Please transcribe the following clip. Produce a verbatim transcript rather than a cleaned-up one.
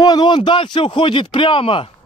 Вон, он дальше уходит прямо.